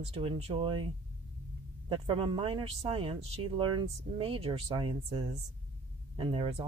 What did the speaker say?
To enjoy, that from a minor science she learns major sciences, and there is